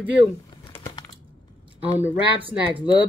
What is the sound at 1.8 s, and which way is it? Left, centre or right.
Speech, centre.